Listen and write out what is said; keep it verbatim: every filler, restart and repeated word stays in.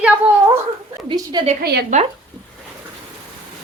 যাবো। বৃষ্টিটা দেখাই একবার।